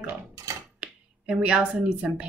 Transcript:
And we also need some